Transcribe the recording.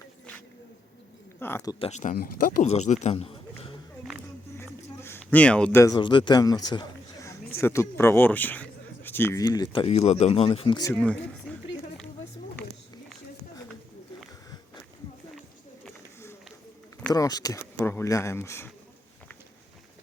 А, тут теж темно. Та тут завжди темно. Ні, от де завжди темно, це тут праворуч. В тій віллі, та вілла давно не функціонує. Ми приїхали 7:30, вещи оставили в клубі. Трошки прогуляємось.